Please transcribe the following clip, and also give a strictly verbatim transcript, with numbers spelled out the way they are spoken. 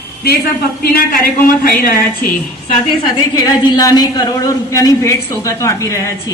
દેશભક્તિના કાર્યક્રમો થઈ રહ્યા છે. સાથે સાથે ખેડા જિલ્લાને કરોડો રૂપિયાની ભેટ સોગાતો આપી રહ્યા છે.